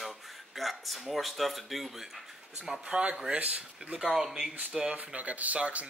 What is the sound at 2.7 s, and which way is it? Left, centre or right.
Speech, right.